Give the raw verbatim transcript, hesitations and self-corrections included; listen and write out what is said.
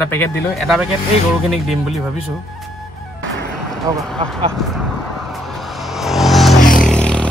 এটা পেকেট দিলোঁ, এটা পেকেট এই গৰুখিনিক দিম বুলি ভাবিছোঁ। আহ, আহ।